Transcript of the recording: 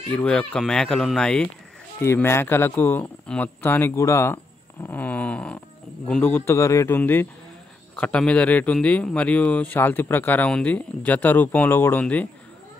21 మేకలు ఉన్నాయి. ఈ మేకలకు మొత్తానికి కూడా గుండు గుత్తగా రేటు ఉంది, కట్ట మీద రేటు ఉంది, మరియు శాల్తీ ప్రకారం ఉంది, జత రూపంలో కూడా ఉంది.